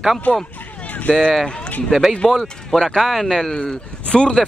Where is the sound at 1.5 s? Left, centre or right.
Centre.